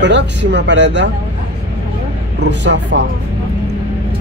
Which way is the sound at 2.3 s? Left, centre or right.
Right.